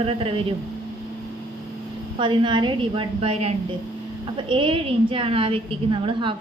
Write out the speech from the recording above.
എത്ര വരും? 14 divide by 2. അപ്പോൾ 7 ഇഞ്ചാണ് ആ വ്യക്തിക്ക് നമ്മൾ ഹാഫ്.